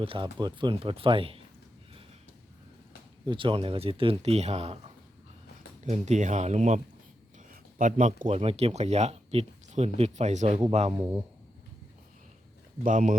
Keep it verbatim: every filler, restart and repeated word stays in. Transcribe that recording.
ถ้าเปิดฟืนเปิดไฟ คือช่วงนี้ก็สิตื่นตีห้า ตื่นตีห้าลงมา ปัดมากวาดมาเก็บขยะ ปิดฟืนปิดไฟซอยครูบาหมู บาเหมอ